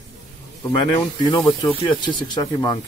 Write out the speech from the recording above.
तो मैंने उन तीनों बच्चों की अच्छी शिक्षा की मांग की।